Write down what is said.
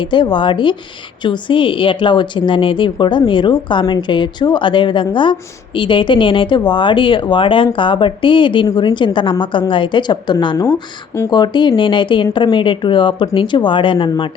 అయితే వాడి చూసి ఎట్లా వచ్చిందనేది కూడా మీరు కామెంట్ చేయొచ్చు. అదేవిధంగా ఇదైతే నేనైతే వాడాం కాబట్టి దీని గురించి ఇంత నమ్మకంగా అయితే చెప్తున్నాను. ఇంకోటి, నేనైతే ఇంటర్మీడియట్ అప్పటి నుంచి వాడాను అనమాట.